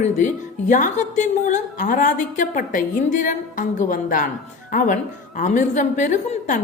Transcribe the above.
பொழுது யாகத்தின் மூலம் ஆராதிக்கப்பட்ட இந்திரன் அங்கு வந்தான். அவன் அமிர்தம் பெருகும் தன்